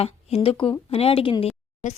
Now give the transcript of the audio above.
ఎందుకు అని అడిగింది.